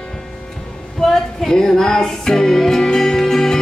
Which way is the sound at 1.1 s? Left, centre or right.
Centre.